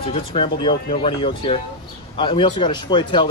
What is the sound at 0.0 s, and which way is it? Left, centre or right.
Speech, centre.